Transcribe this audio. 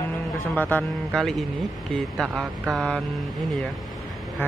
Kesempatan kali ini kita akan ini ya,